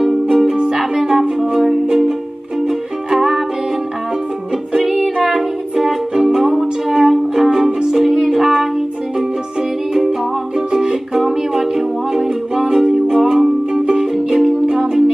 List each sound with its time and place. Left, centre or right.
0.0 s music: centre
3.2 s music: centre
4.7 s music: centre
9.9 s music: centre
11.1 s music: centre